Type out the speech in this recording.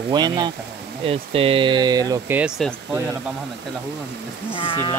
Buena. Lo que es Al pollo le vamos a meter las uvas.